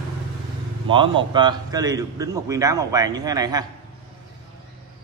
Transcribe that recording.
Mỗi một cái ly được đính một viên đá màu vàng như thế này ha.